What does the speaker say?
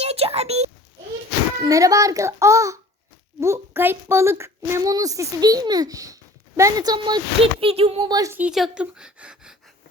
Abi. Merhaba arkadaşlar. Aa, bu kayıp balık Memo'nun sesi değil mi? Ben de tam market videoma başlayacaktım.